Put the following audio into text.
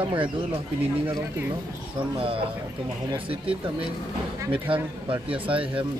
Mai dolo pini ning arong tinglo. Son itum ahomosti tin tame methang party asai hem.